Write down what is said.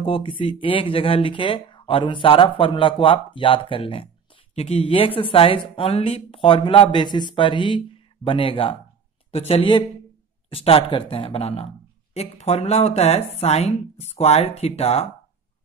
को किसी एक जगह लिखे और उन सारा फॉर्मूला को आप याद कर लें, क्योंकि ये exercise only formula basis पर ही बनेगा। तो चलिए स्टार्ट करते हैं बनाना। एक फॉर्मूला होता है sine square theta.